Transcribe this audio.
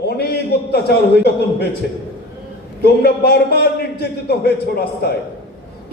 অনেক অত্যাচার হয়ে যখন হয়েছে, তোমরা বারবার নির্যাতিত হয়েছ রাস্তায়।